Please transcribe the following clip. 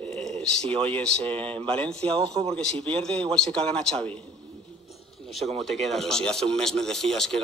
Si oyes en Valencia, ojo, porque si pierde igual se cargan a Xavi. No sé cómo te quedas. Pero si hace un mes me decías que